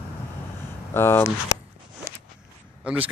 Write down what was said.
I'm just